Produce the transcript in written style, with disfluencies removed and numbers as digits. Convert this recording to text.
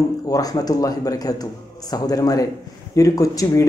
വറഹ്മത്തുള്ളാഹി വബറകാതുഹു. സഹോദരന്മാരെ, ഈ ഒരു കൊച്ചു വീട്.